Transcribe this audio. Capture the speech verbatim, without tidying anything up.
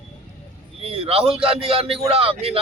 ఈ రాహుల్ గాంధీ గారిని కూడా మీ.